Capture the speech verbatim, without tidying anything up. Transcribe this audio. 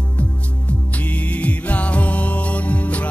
Y la honra.